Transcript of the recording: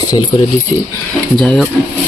Sell করে দিছি। যাই হোক।